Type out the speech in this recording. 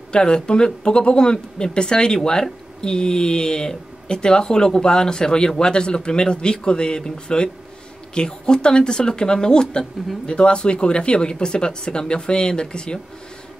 Claro, después poco a poco me empecé a averiguar y este bajo lo ocupaba, no sé, Roger Waters en los primeros discos de Pink Floyd, que justamente son los que más me gustan de toda su discografía, porque después se cambió a Fender, qué sé yo.